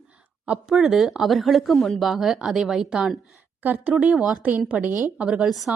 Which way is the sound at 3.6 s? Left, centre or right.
Right.